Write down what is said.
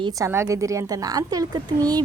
ಚೆನ್ನಾಗಿದ್ದೀರಿ ಅಂತ ನಾನು ತಿಳ್ಕೊತೀನಿ.